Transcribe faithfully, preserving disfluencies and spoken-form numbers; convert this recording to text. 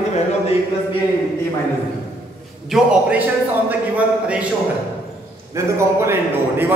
The value of the a plus b and a minus b. जो operations on the given ratio है, then the componendo.